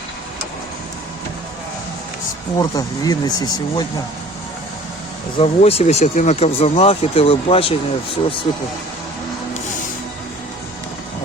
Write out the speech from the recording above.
Спорта в Вінниці сьогодні. За 80 і на ковзанах, і телебачення, все супер.